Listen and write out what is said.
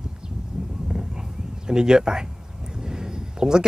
อันนี้เยอะไป ผมสังเก